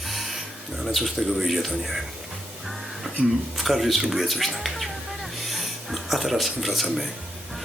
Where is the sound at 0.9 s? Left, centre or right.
Centre.